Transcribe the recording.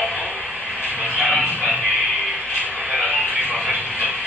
Dan sekarang sedang diproses untuk.